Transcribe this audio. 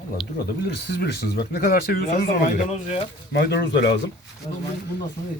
Valla durabiliriz. Siz bilirsiniz bak. Ne kadar seviyorsanız Biraz da ona göre. maydanoz yap. Maydanoz da lazım. Bundan sonra.